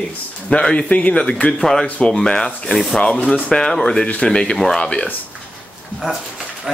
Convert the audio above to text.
Now, are you thinking that the good products will mask any problems in the Spam, or are they just going to make it more obvious? I